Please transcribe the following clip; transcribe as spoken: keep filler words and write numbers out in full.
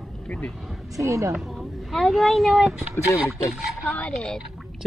Pwede. Sige daw. How do I know it's Kasi baliktad. Potted?